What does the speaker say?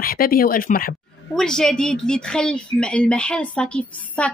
مرحبا بها وألف مرحبا. والجديد اللي دخل في المحل صاكي في ال sac.